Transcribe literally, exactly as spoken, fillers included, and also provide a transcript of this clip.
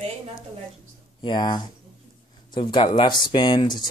Not the legends. Yeah. So we've got left spin.